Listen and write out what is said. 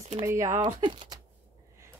To me, y'all.